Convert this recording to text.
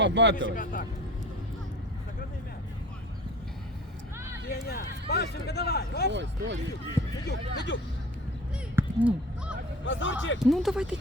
Обматывай. Атака. Сохрани мяч. Деня, Пащенко, давай! Оп! Стой, стой. Дедюк, Дедюк. Ну, Мазурчик! ну давайте.